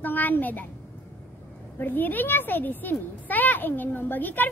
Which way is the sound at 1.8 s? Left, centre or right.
Left.